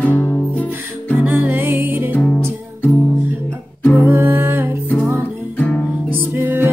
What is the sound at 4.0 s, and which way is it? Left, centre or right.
Music, right.